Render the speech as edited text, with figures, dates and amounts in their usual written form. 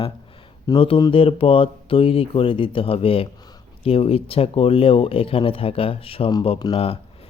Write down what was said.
নতুনদের পথ তৈরি করে দিতে হবে। কেউ ইচ্ছা করলেও এখানে থাকা সম্ভব না।